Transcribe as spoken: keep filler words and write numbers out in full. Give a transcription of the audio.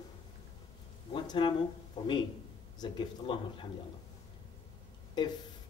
Guantanamo, for me, is a gift. Allahumma alhamdulillah. If